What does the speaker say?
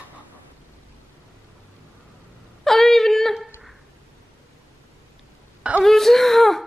I don't even... I was...